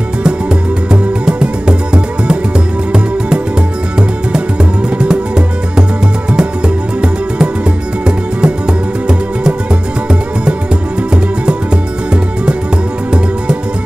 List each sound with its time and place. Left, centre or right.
0.2 s music: centre
4.8 s music: centre
11.4 s music: centre